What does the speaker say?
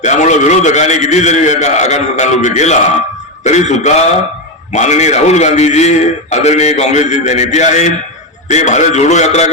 त्यामुळे विरोधकांनी किती जरी आकांत तांडव केला तरी सुद्धा माननीय राहुल गांधीजी आदरणीय काँग्रेसचे नेते आहेत, ते भारत जोडो यात्रा.